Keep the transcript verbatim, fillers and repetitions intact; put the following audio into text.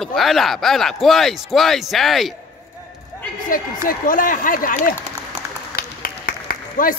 العب العب كويس كويس هاي. امسك امسك ولا اي حاجة عليها. كويس.